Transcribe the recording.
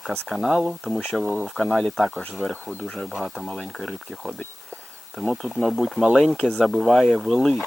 З каналу, тому що в каналі також зверху дуже багато маленької рибки ходить. Тому тут, мабуть, маленьке забиває велике.